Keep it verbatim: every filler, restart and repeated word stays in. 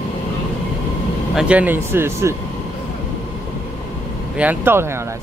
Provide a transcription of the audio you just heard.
两千零四十四，两豆藤来。